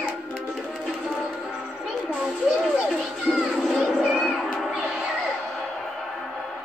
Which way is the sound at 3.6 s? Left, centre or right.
Centre.